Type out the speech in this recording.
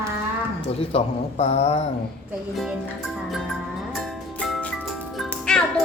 ง ตัวที่สองของน้องปาง ใจเย็นๆนะคะ อ้าว